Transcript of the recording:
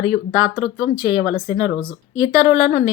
మరియు దాతృత్వం చేయవలసిన రోజు. ఇతరులను